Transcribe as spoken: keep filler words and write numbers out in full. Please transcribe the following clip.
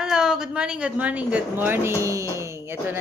Hello! Good morning, good morning, good morning. Ito na.